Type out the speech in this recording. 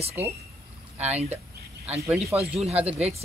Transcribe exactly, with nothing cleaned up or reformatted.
UNESCO and and twenty-first June has a great.